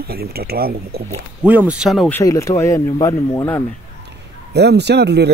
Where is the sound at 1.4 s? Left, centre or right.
Centre.